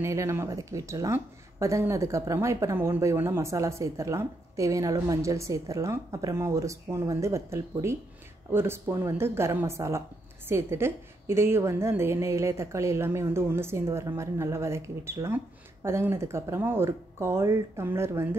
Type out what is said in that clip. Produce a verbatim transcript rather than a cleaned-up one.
எண்ணெயில் நம்ம வதக்கி விட்டுறலாம். வதங்கினதுக்கப்புறமா இப்போ நம்ம ஒன் பை ஒன்னாக மசாலா சேர்த்துடலாம். தேவையான அளவு மஞ்சள் சேர்த்துடலாம். அப்புறமா ஒரு ஸ்பூன் வந்து வத்தல் பொடி, ஒரு ஸ்பூன் வந்து கரம் மசாலா சேர்த்துட்டு இதையும் வந்து அந்த எண்ணெயில் தக்காளி எல்லாமே வந்து ஒன்று சேர்ந்து வர்ற மாதிரி நல்லா வதக்கி விட்டுறலாம். வதங்கினதுக்கப்புறமா ஒரு கால் டம்ளர் வந்து